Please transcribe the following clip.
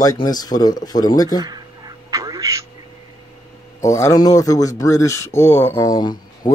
Likeness for the liquor? British? Or I don't know if it was British or.